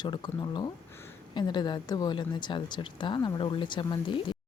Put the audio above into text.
കൊടുക്കുന്നുള്ളൂ. എന്നിട്ട് ഇത് അതുപോലെ ഒന്ന് ചതച്ചെടുത്താൽ നമ്മുടെ ഉള്ളിച്ചമ്മന്തി.